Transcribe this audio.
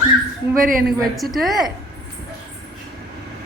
இவர் எனக்கு வச்சுட்டு.